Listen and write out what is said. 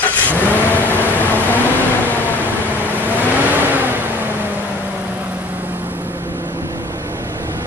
(no speech)